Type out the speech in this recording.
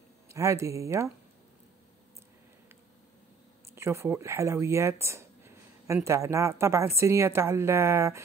هذه هي، شوفوا الحلويات نتاعنا. طبعا الصينية تاع.